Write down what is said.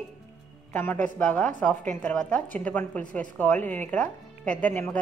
Tomatoes బాగా soft అయిన తర్వాత చింతపండు పులుసు వేసుకోవాలి. నేను ఇక్కడ పెద్ద నిమ్మకాయ.